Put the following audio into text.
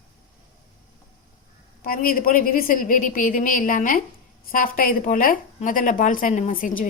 பாருங்கள், இது போல் விரிசல் வெடிப்பு எதுவுமே இல்லாமல் சாஃப்டாக இது போல் முதல்ல பால்ஸை நம்ம செஞ்சு.